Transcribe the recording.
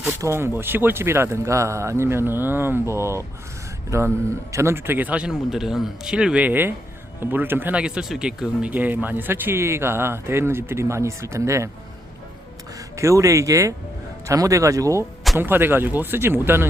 보통 뭐 시골집이라든가 아니면은 뭐 이런 전원주택에 사시는 분들은 실외에 물을 좀 편하게 쓸 수 있게끔 이게 많이 설치가 되어 있는 집들이 많이 있을 텐데, 겨울에 이게 잘못해 가지고 동파돼 가지고 쓰지 못하는.